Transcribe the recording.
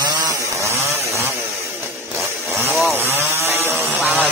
Wow, đây vô các bạn ơi.